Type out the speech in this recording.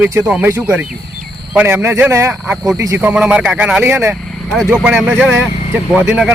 વેચીએ તો અમે શું કરીશું? પણ એમને છે ને આ ખોટી શીખવામણ મારા કાકાને આલી છે ને, અને જો પણ એમને છે ને જે ગાંધીનગર.